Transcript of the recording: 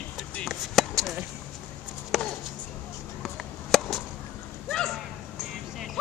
15.